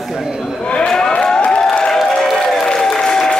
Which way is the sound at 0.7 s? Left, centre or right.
Left.